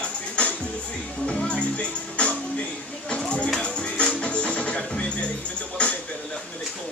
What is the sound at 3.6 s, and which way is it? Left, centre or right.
Music, left.